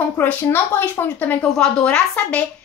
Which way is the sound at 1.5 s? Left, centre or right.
Centre.